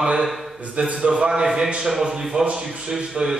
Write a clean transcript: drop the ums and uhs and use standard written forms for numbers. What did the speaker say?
Mamy zdecydowanie większe możliwości przyjść do Jezusa.